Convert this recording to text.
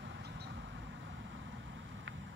(no speech)